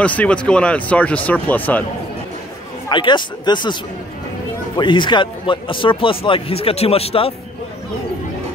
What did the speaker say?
To see what's going on at Sarge's Surplus Hut. I guess this is, he's got what, a surplus, like he's got too much stuff?